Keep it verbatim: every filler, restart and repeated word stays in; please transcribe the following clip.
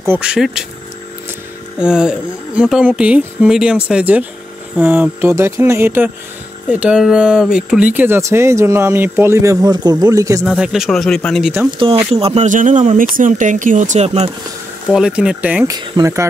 Cork sheet মোটামুটি medium সাইজের। তো দেখেন না, এটা এটার একটু লিকেজ আছে, এই জন্য আমি পলি ব্যবহার করব। লিকেজ না থাকলে সরাসরি পানি দিতাম। তো আপনারা জানেন আমার ম্যাক্সিমাম ট্যাঙ্কই হচ্ছে আপনার পলিথিনের ট্যাঙ্ক, মানে।